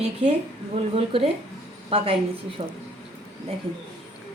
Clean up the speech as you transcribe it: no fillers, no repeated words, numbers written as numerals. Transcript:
মেখে গোল গোল করে পাকাই নিয়েছি সব, দেখেন।